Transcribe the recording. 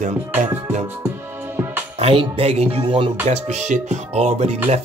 Them, F them. I ain't begging you on no desperate shit. Already left.